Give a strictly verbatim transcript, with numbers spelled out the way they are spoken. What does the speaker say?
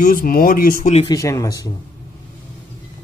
Use more useful efficient machine.